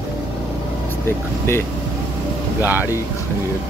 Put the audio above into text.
रस्ते खड्डे, गाडी.